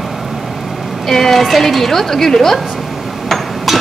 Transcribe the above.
Sellerirot og gulrot.